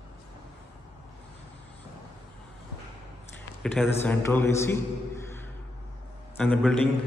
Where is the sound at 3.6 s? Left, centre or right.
Centre.